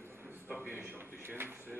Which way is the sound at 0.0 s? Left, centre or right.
Right.